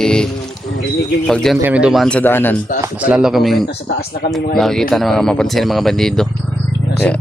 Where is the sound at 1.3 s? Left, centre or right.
Centre.